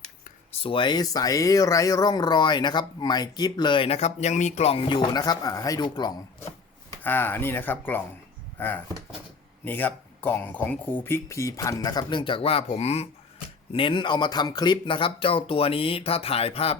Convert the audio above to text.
สวยใสไร้ร่องรอยนะครับ ใหม่กิฟเลยนะครับ ยังมีกล่องอยู่นะครับให้ดูกล่อง นี่นะครับกล่อง นี่ครับกล่องของ Coolpix P1000นะครับ เนื่องจากว่าผม เน้นเอามาทำคลิปนะครับ เจ้าตัวนี้ถ้าถ่ายภาพ